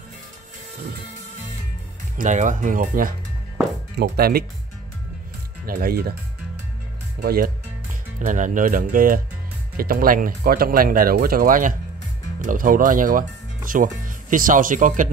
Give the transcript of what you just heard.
Đây các bác, nguyên hộp nha. Một tay mic. Này là gì đó? Không có gì hết. Cái này là nơi đựng cái chống lăn này, có chống lăn đầy đủ cho các bác nha. Đầu thu đó nha các bác. Xua. Phía sau sẽ có kết.